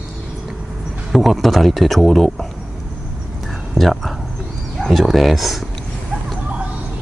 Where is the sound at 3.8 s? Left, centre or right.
Centre.